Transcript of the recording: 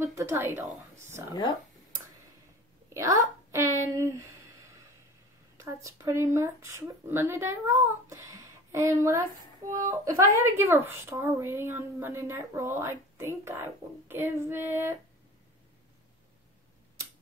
With the title. So. Yep. Yep. And that's pretty much Monday Night Raw. And if I had to give a star rating on Monday Night Raw, I think I would give it